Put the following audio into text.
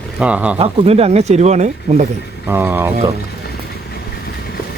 ആ കുന്നിന്റെ അങ്ങ് ചെരുവാണ് മുണ്ടക്കൈ. ആ, ഓക്കെ.